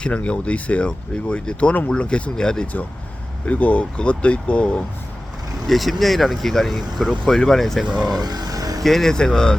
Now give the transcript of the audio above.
경우도 있어요. 그리고 이제 돈은 물론 계속 내야 되죠. 그리고 그것도 있고 이제 10년이라는 기간이 그렇고 일반회생은, 개인회생은.